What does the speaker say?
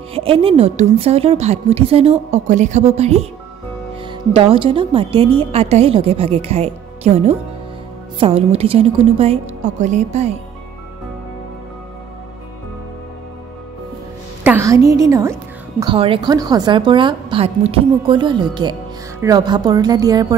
এনে নতুন চাউলৰ ভাতমুঠি জানো অকলে খাব পাৰি? 10জনক মাতি আনি আটায়ে লগে ভাগে খায়, কিয়নো চাউলমুঠি জানো কোনোবাই অকলে পায়? তাহানিৰ দিনত ঘৰ এখন সজাৰ পৰা ভাতমুঠি মোকলোৱালৈকে, ৰভা পৰলা দিয়াৰ পৰা।